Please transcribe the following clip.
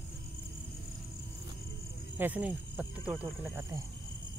ऐसे नहीं, पत्ते तोड़ तोड़ के लगाते हैं।